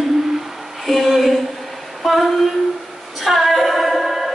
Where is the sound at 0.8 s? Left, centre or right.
Centre.